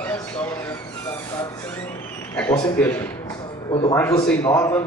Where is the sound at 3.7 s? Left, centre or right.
Centre.